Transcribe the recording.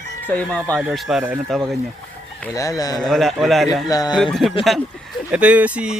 Sa iyong mga followers pare, anong tawagan nyo? Wala lang. Wala lang. Trip lang. Trip lang. Ito yung si